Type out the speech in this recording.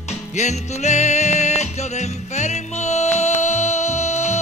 Y en tu lecho de enfermo.